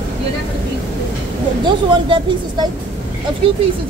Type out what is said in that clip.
Yeah, that's the piece. This one, that piece of steak, a few pieces.